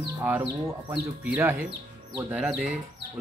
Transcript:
और वो अपन जो पीड़ा है, वो दर्द है।